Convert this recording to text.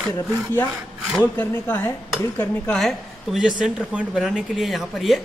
Rubbing किया, whole करने का है, ड्रिल करने का है, तो मुझे सेंटर पॉइंट बनाने के लिए यहाँ पर ये।